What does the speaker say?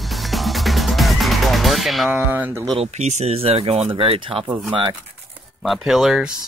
People, I'm working on the little pieces that are going on the very top of my pillars.